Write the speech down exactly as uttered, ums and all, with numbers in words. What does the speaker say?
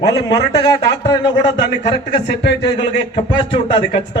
వాళ్ళు మొరటగా డాక్టర్ అయినా కూడా దాన్ని కరెక్ట్ గా సెట్ చేయగలిగే కెపాసిటీ ఉంటుంది ఖచ్చితంగా.